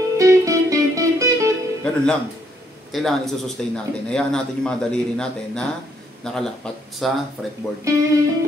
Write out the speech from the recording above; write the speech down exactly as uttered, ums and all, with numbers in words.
Ganun lang. Kailangan isusustain natin. Hayaan natin yung mga daliri natin na nakalapat sa fretboard.